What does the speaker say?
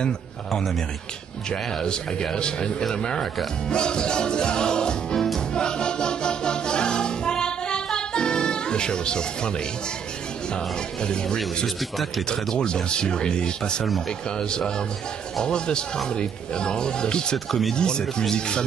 En Amérique. Jazz, I guess, in America. The show is so funny. Ce spectacle est très drôle, bien sûr, mais pas seulement. Toute cette comédie, cette musique